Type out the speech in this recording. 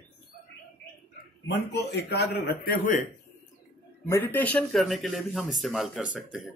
मन को एकाग्र रखते हुए मेडिटेशन करने के लिए भी हम इस्तेमाल कर सकते हैं।